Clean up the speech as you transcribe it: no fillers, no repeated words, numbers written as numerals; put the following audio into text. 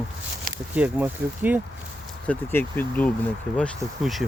Такі як маслюки, це такі як піддубники. Бачите, в кучі.